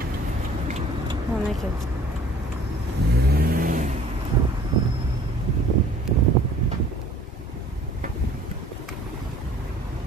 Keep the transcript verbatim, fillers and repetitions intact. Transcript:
Мынакей.